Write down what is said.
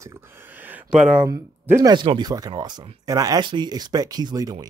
But this match is going to be fucking awesome. And I actually expect Keith Lee to win.